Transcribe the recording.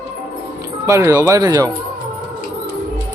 বাইরে যাও, বাইরে যাও।